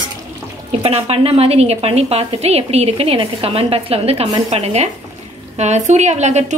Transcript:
இப்போ நான் பண்ண மாதிரி நீங்கள் பண்ணி பார்த்துட்டு எப்படி இருக்குன்னு எனக்கு கமெண்ட் பாக்ஸில் வந்து கமெண்ட் பண்ணுங்கள். சூர்யா விலாகர் 2.